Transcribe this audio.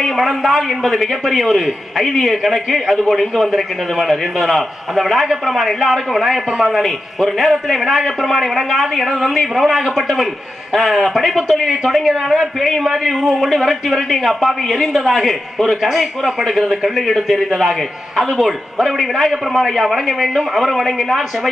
மணந்தால் என்பது மிகப்பெரிய ஒரு ஐதீக கணக்கு. அதுபோல் இங்கு வந்திருக்கின்றது மலர் என்பதனால் அந்த விநாயகப் பெருமான் எல்லாருக்கும் விநாயகப் பெருமான் தானே. ஒரு நேரத்திலே விநாயகப் பெருமானை வணங்காது எனது தந்தை பிரவனாகப்பட்டவன் படைப்பு தொழிலை தொடங்கியதான பேய் மாதிரி உருவம் கொண்டு விரட்டி விரட்டி எங்க அப்பாவை எரிந்ததாக ஒரு கதை கூறப்படுகிறது, கல்லை எடுத்து எறிந்ததாக. அதுபோல் மறுபடியும் விநாயகப் பெருமான் ஐயா வணங்க வேண்டும். அவரும் வணங்கினார். செவ்வாய்.